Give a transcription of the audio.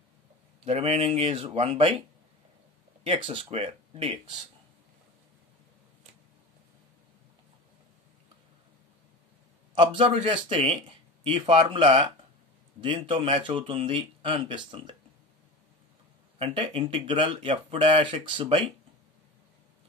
The remaining is 1 by x square dx. Observe చేస్తే ఈ formula దీంతో మ్యాచ్ అవుతుంది అని అనిపిస్తుంది. అంటే integral f dash x by